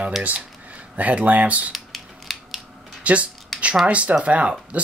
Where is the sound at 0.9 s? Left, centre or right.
Right.